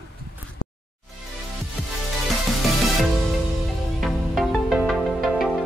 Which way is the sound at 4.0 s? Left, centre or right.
Centre.